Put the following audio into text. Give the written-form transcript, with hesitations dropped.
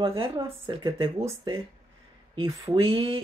Agarras el que te guste. Y fui.